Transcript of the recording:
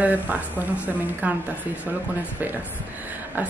De Pascua, no sé, me encanta así, solo con esferas.